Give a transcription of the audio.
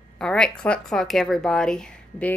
All right, cluck cluck, everybody. Big